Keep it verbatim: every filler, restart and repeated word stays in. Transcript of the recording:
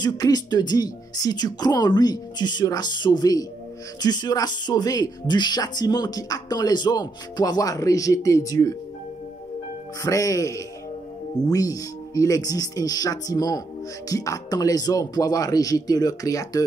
Jésus-Christ te dit, si tu crois en lui, tu seras sauvé. Tu seras sauvé du châtiment qui attend les hommes pour avoir rejeté Dieu. Frère, oui, il existe un châtiment qui attend les hommes pour avoir rejeté leur Créateur.